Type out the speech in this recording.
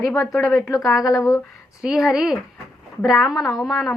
హరిభక్తుడవెట్లు కాగలవు? శ్రీహరి బ్రాహ్మణ అవమానం.